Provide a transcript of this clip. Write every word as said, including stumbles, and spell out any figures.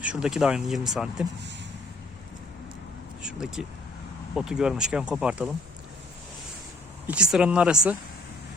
Şuradaki de aynı yirmi santim. Şuradaki otu görmüşken kopartalım. İki sıranın arası.